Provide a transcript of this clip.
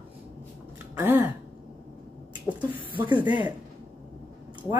Ah, what the fuck is that? Why?